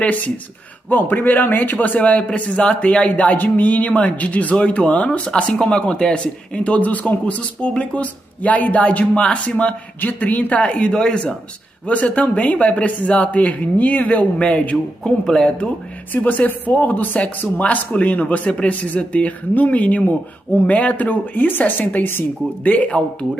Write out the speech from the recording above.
Preciso? Bom, primeiramente você vai precisar ter a idade mínima de 18 anos, assim como acontece em todos os concursos públicos, e a idade máxima de 32 anos. Você também vai precisar ter nível médio completo. Se você for do sexo masculino, você precisa ter no mínimo 1,65 m de altura.